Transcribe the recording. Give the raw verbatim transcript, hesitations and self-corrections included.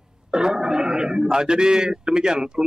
Uh, jadi demikian.